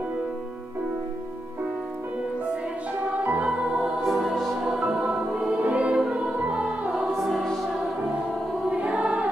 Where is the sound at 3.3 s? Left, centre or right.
Right.